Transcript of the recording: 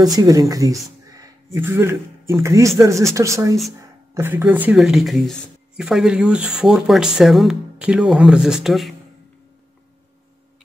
Will increase. If we will increase the resistor size, the frequency will decrease. If I will use 4.7 kilo ohm resistor,